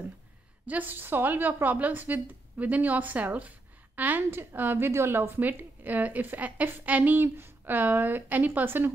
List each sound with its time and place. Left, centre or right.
0.7 s speech: right